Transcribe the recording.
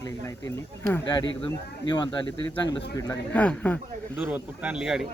नाही त्यांनी. गाडी एकदम निवांत आली तरी चांगलं स्पीड लागली. हां हां दूरवत फक्त आणली गाडी.